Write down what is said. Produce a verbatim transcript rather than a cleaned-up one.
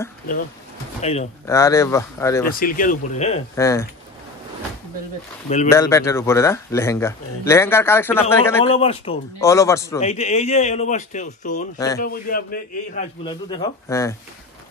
দেখো, এই নাও। আরে বাহ, আরে বাহ। সিল্কের উপরে, হ্যাঁ। হ্যাঁ, ভেলভেটের উপরে না লেহেঙ্গা। লেহেঙ্গার কালেকশন আপনার এখানে? All over stone. All over stone. এইটা, এই যে all over stone, সেটার মধ্যে আপনি এই কাজগুলো একটু দেখাও। হ্যাঁ।